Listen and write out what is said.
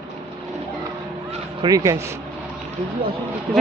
Khuri guys.